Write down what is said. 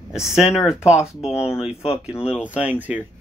As center as possible on these fucking little things here.